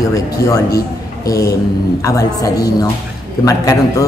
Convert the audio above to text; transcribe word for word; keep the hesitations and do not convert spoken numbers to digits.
Vecchioli, eh, a Balzarino, que marcaron todo.